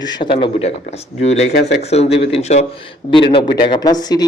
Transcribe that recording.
397 টাকা plus. জুলেখাস exchange দেবে 392 টাকা প্লাস। সিটি।